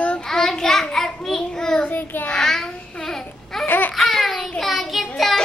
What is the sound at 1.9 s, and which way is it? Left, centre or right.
Child singing, left.